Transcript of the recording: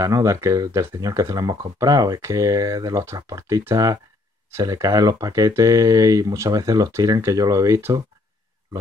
¿No? Del señor que se lo hemos comprado. Es que de los transportistas se le caen los paquetes y muchas veces los tiran, que yo lo he visto, los